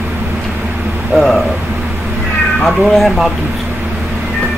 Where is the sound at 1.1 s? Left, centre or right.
Centre.